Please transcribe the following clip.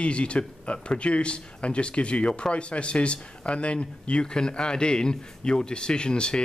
Easy to produce and just gives you your processes, and then you can add in your decisions here.